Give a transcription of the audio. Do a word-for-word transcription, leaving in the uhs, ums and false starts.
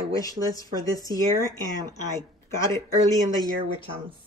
Wish list for this year, and I got it early in the year, which I'm